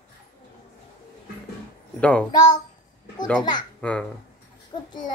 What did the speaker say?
Dog. Dog. Dog. हां. कुत्रा.